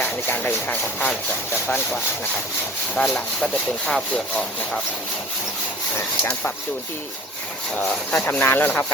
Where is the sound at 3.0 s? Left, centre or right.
Centre.